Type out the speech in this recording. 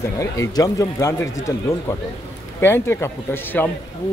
এই জমজম ব্র্যান্ডের digital loan cotton প্যান্টের কাপড়টা।